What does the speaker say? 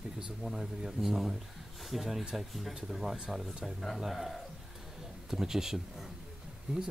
Because the one over the other side is only taking you to the right side of the table, not left. The magician. He is.